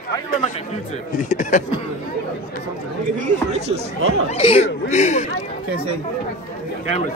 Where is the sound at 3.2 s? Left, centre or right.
Right.